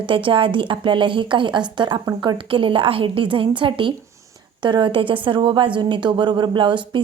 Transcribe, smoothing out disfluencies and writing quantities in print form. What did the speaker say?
त्याच्या आधी आपल्याला हे काही अस्तर आपण कट केलेलं आहे डिझाईनसाठी, तर त्याच्या सर्व बाजूंनी तो बरोबर ब्लाऊज पीस.